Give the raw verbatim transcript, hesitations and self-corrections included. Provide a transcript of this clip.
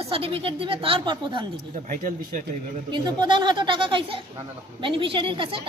Certificate দিবে, তারপর প্রধান দিবে। এটা ভাইটাল বিষয় একটা, এইভাবে তো। কিন্তু প্রধান হয়তো টাকা খাইছে বেনিফিশিয়ারির কাছে।